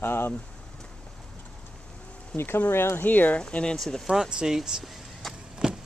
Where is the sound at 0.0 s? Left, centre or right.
Left.